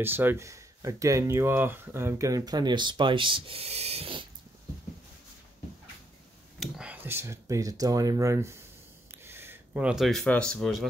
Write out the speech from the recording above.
So again, you are getting plenty of space. This would be the dining room. What I'll do first of all is if I